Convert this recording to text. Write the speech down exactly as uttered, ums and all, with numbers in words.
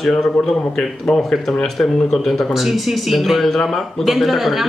Yo lo recuerdo como que, vamos, que terminaste muy contenta con el Sí, sí, sí, me- dentro del drama, muy contenta con el Dentro del drama.